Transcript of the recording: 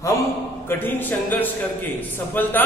हम कठिन संघर्ष करके सफलता।